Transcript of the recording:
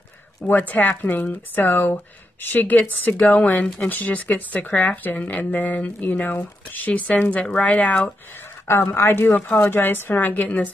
what's happening. So she gets to going and she just gets to crafting, and then, you know, she sends it right out. I do apologize for not getting this